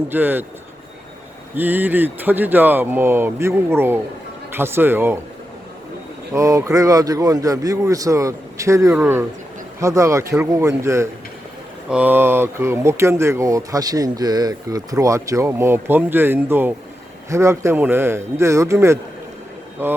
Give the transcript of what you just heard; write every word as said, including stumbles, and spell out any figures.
이제 이 일이 터지자 뭐 미국으로 갔어요. 어 그래가지고 이제 미국에서 체류를 하다가 결국은 이제 어 그 못 견디고 다시 이제 그 들어왔죠. 뭐 범죄 인도 협약 때문에 이제 요즘에.